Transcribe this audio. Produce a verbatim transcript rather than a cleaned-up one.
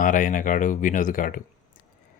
నారాయణగాడు, వినోద్ గాడు.